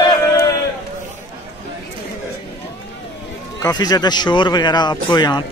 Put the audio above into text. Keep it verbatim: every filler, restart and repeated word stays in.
काफ़ी ज़्यादा शोर वगैरह आपको यहाँ।